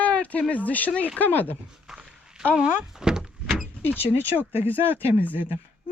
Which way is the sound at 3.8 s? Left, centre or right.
Left.